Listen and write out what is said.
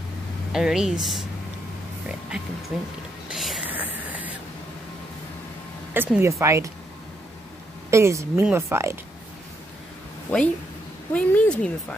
There it is. I can drink it. It's memified. It is memified. Wait, what means memified?